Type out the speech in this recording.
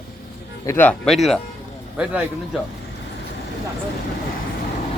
ఎట్రా బయటికి రా, బయట రా, ఇక్కడి నుంచో.